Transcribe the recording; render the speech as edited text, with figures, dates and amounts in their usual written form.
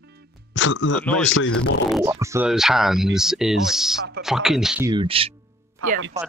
Basically, the model for those hands is fucking huge. Yeah.